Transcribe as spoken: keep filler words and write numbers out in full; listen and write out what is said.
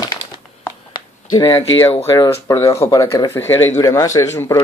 Tiene aquí agujeros por debajo para que refrigere y dure más. Es un problema.